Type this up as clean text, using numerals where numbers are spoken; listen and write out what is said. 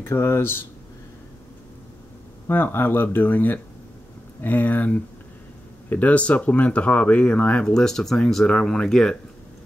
Because, well, I love doing it, and it does supplement the hobby, and I have a list of things that I want to get.